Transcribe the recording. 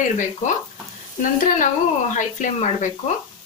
ಇರಬೇಕು. ನಂತರ ನಾವು ಹೈ ಫ್ಲೇಮ್ ಮಾಡಬೇಕು.